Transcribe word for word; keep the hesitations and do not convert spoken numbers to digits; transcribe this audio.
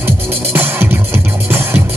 (no speech)